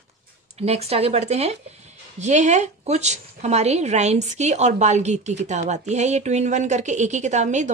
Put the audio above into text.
Next आगे बढ़ते हैं। ये है कुछ हमारी राइम्स की और बाल गीत की किताब आती है। ये 2 in 1 करके एक ही किताब में।